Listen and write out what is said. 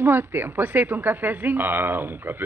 A tempo. Aceita um cafezinho? Ah, um café.